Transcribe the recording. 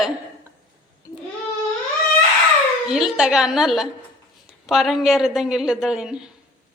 ಇಲ್ಲಿ ತಗ ಅನ್ನಲ್ಲ, ಪರಂಗ್ಯಾರ ಇದ್ದಂಗೆ ಇಲ್ಲಿದ್ದಾಳೆ ನೀನು.